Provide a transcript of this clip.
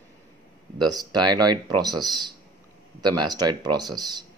The styloid process, the mastoid process.